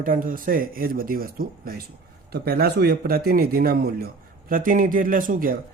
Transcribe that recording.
હશે એ જ બધી વસ્તુ લઈશું. તો પહેલાં શું છે? પ્રતિનિધિના મૂલ્યો. પ્રતિનિધિ એટલે શું કહેવાય?